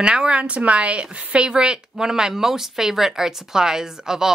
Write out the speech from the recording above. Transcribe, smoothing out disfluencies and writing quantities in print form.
Now we're on to my favorite, one of my most favorite art supplies of all.